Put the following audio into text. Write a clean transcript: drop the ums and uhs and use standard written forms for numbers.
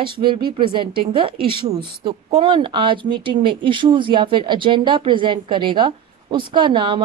Will be presenting the issues. तो कौन आज मीटिंग में इश्यूज या फिर एजेंडा प्रेजेंट करेगा, उसका नाम।